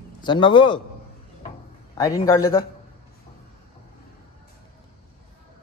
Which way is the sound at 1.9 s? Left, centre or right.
Centre.